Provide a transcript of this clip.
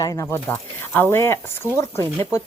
Вода. Але з хлоркою не потрібно.